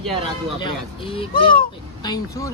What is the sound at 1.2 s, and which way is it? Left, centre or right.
Speech, centre.